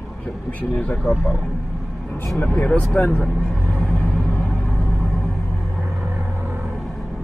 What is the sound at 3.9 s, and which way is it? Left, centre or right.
Vehicle, centre.